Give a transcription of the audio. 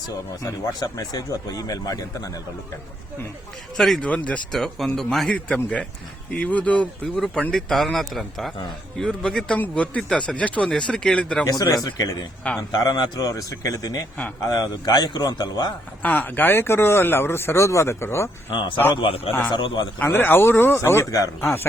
ಸಾರಿ, WhatsApp message ಅಥವಾ email ಮಾಡಿ ಅಂತ ನಾನು ಎಲ್ಲರಲ್ಲೂ ಕೇಳ್ಕೊಂಡು. ಸರ್, ಇದು ಒಂದು ಜಸ್ಟ್ ಒಂದು ಮಾಹಿತಿ ತಮ್ಗೆ. ಇವರು ಪಂಡಿತ್ ತಾರನಾಥ್ರಂತ. ಇವ್ರ ಬಗ್ಗೆ ತಮ್ಗೆ ಗೊತ್ತಿತ್ತ ಸರ್? ಜಸ್ಟ್ ಒಂದು ಹೆಸರು ಕೇಳಿದ್ರ? ಹೆಸರು ಕೇಳಿದ್ದೀನಿ ನಾನು. ತಾರಾನಾಥ್ರು ಅವ್ರ ಹೆಸರು ಕೇಳಿದ್ದೀನಿ. ಅದು ಗಾಯಕರು ಅಂತಲ್ವಾ? ಗಾಯಕರು ಅಲ್ಲ, ಅವರು ಸರೋದ್ವಾದಕರು. ಸರೋದ್ವಾದಕರು, ಅದೇ ಸರೋದ್ವಾದಕರು. ಅಂದ್ರೆ ಅವರು ಸಂಗೀತಗಾರರು.